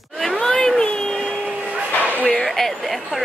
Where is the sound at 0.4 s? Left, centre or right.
Centre.